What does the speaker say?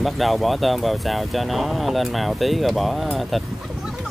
Bắt đầu bỏ tôm vào xào cho nó lên màu tí rồi bỏ thịt.